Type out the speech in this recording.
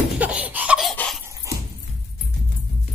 (no speech)